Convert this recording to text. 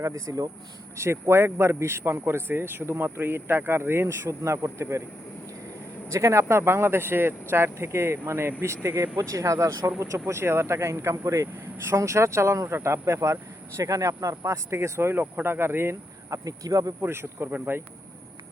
দিছিল, সে কয়েকবার বিষ পান করেছে শুধুমাত্র এই টাকার ঋণ শোধ না করতে পারে। যেখানে আপনার বাংলাদেশে 4 থেকে মানে 20 থেকে 25 হাজার, সর্বোচ্চ 25,000 টাকা ইনকাম করে সংসার চালানোটা টাফ ব্যাপার, সেখানে আপনার 5 থেকে 6 লক্ষ টাকা ঋণ আপনি কিভাবে পরিশোধ করবেন ভাই?